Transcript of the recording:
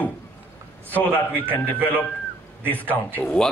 So that we can develop this county.